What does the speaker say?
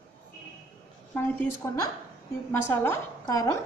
మనం తీసుకున్న ఈ మసాలా కారం.